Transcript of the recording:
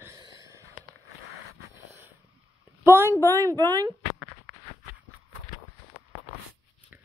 Boing, boing, boing.